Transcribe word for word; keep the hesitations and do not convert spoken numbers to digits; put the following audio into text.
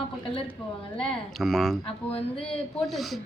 அப்பா கல்லூரி போவாங்கல்ல? ஆமாம். அப்போ வந்து போட்டு வச்சிருப்பாங்க.